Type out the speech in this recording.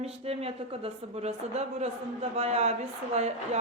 Demiştim yatak odası burası da. Burasını da bayağı bir sıla.